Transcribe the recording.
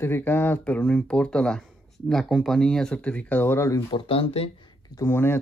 Certificadas, pero no importa la compañía certificadora, lo importante que tu moneda.